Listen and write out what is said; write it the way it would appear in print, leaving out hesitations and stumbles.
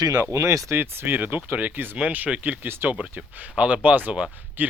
У неї стоїть свій редуктор, який зменшує кількість обертів, але базова кількість.